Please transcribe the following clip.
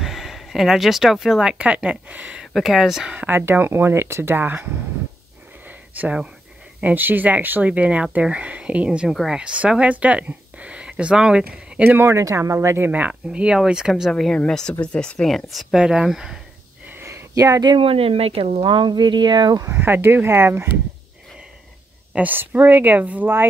And I just don't feel like cutting it because I don't want it to die. So, and she's actually been out there eating some grass. So has Dutton. As long as in the morning time I let him out. He always comes over here and messes with this fence. But yeah, I didn't want to make a long video. I do have a sprig of life.